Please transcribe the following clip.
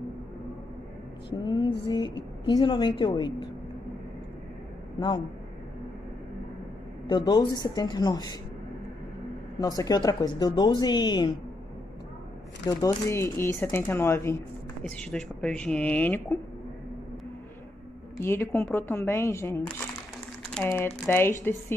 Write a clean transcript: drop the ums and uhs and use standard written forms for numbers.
15,98. Não. Deu 12,79. Nossa, aqui é outra coisa. Deu 12,79 esses dois papel higiênico. E ele comprou também, gente, 10 desse.